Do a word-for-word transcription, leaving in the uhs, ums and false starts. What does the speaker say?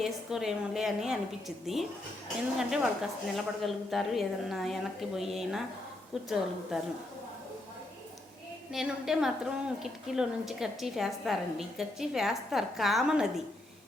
వేసుకోరేమోలే అని అనిపించిద్ది. ఎందుకంటే వాళ్ళు కాస్త నిలబడగలుగుతారు, ఏదన్నా వెనక్కి పోయి అయినా కూర్చోగలుగుతారు. నేనుంటే మాత్రం కిటికీలో నుంచి కర్చీఫ్ వేస్తారండి, కర్చీఫ్ వేస్తారు, కామన్ అది.